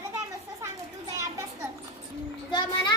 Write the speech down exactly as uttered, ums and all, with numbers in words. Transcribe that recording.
काय मस्त सांग, तू जाय अभ्यास कर. जमाना.